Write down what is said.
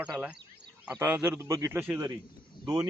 आलाय. आता जर बघितलं शेजारी दोन्ही.